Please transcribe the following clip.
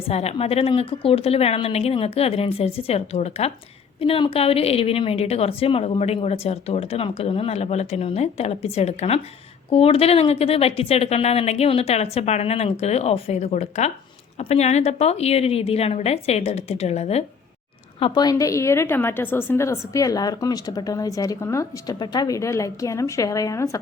മധുരം നിങ്ങൾക്ക് കൂടുതൽ വേണമെന്നുണ്ടെങ്കിൽ നിങ്ങൾക്ക് അതിനനുസരിച്ച് ചേർത്ത് കൊടുക്കാം. പിന്നെ നമുക്ക് ആ ഒരു എരിവിന് വേണ്ടിയിട്ട് കുറച്ച് മുളകും പൊടിയും കൂടെ ചേർത്ത് കൊടുത്ത് നമുക്കിതൊന്ന് നല്ലപോലെ തന്നെ ഒന്ന് തിളപ്പിച്ചെടുക്കണം. കൂടുതൽ നിങ്ങൾക്കിത് വറ്റിച്ചെടുക്കണ്ടെന്നുണ്ടെങ്കിൽ ഒന്ന് തിളച്ച പാടനെ നിങ്ങൾക്കിത് ഓഫ് ചെയ്ത് കൊടുക്കാം. അപ്പോൾ ഞാനിതപ്പോൾ ഈ ഒരു രീതിയിലാണ് ഇവിടെ ചെയ്തെടുത്തിട്ടുള്ളത്. അപ്പോൾ എന്റെ ഈ ഒരു ടൊമാറ്റോ സോസിന്റെ റെസിപ്പി എല്ലാവർക്കും ഇഷ്ടപ്പെട്ടു എന്ന് വിചാരിക്കുന്നു. ഇഷ്ടപ്പെട്ട വീഡിയോ ലൈക്ക് ചെയ്യാനും ഷെയർ ചെയ്യാനും.